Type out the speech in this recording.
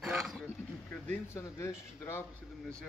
Credință, nădejde și dragoste Dumnezeu.